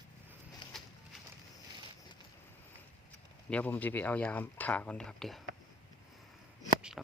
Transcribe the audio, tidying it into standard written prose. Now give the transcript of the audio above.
เดี๋ยวผมจะไปเอายาทาก่อนนะครับเดี๋ยว